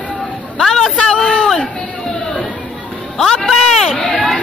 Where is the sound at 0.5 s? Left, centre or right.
Left.